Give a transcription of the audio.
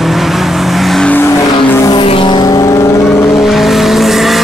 (no speech)